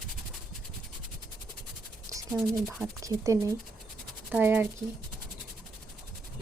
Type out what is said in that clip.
আজকে আমাদের ভাত খেতে নেই, তাই আর কি।